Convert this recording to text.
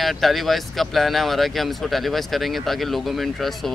Televised का plan है हमारा कि हम इसको टेलीवाइज करेंगे ताकि लोगों में इंटरेस्ट हो।